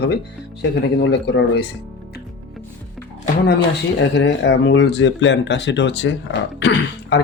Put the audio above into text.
হবে, সেখানে কিন্তু উল্লেখ করা রয়েছে। এখন আমি আসি এখানে মূল যে প্ল্যানটা, সেটা হচ্ছে আর।